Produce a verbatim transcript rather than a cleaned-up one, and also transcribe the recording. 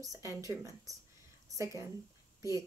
And treatments. Second, be